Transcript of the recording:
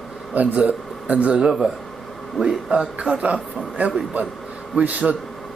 And the river. We are cut off from everybody. We should.